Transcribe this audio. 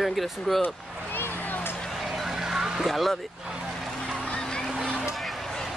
And get us some grub. You gotta love it.